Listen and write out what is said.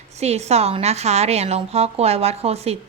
42นะคะเหรียญหลวงพ่อกวยวัดโคสิต